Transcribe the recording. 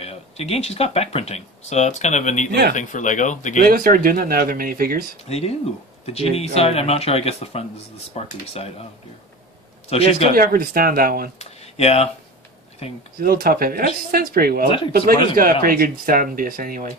Again, she's got back printing, so that's kind of a neat little thing for Lego. Lego started doing that now with their minifigures. They do. The genie side, I'm not sure. I guess the front is the sparkly side. Oh dear. So she's got it's gonna be awkward to stand that one. Yeah, I think it's a little top heavy. That stands pretty well. But Lego's got a pretty good stand base anyway.